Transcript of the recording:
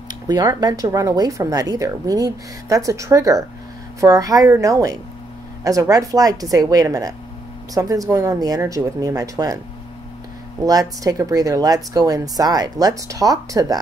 We aren't meant to run away from that either. That's a trigger for our higher knowing as a red flag to say, wait a minute, something's going on in the energy with me and my twin. Let's take a breather. Let's go inside. Let's talk to them.